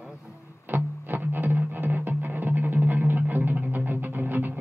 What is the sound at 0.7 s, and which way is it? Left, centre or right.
Music, right.